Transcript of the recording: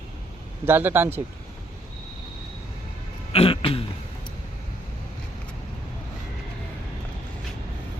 জালটা টানছি একটু।